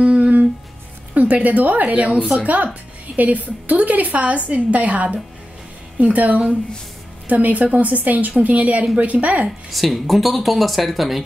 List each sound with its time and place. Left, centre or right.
0.0 s humming: right
1.1 s a woman's voice: right
9.7 s speech: centre